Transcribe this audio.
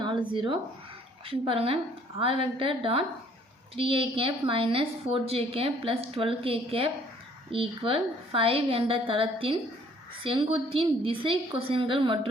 40. Question பாருங்கள். R vector dot 3i cap minus 4j cap plus 12k cap equal 5 என்ற தளத்தின் செங்குத்தின் திசை கொசைன்கள் மற்றும்.